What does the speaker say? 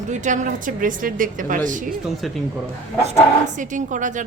দুইটা আমরা হচ্ছে ব্রেসলেট দেখতে পাচ্ছি, স্টোন সেটিং করা। স্টোন সেটিং করা। যারা।